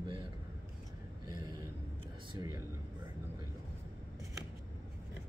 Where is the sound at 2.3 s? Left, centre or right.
Centre.